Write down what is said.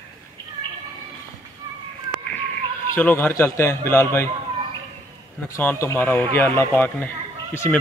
चलो घर चलते हैं बिलाल भाई, नुकसान तो हमारा हो गया, अल्लाह पाक ने इसी में।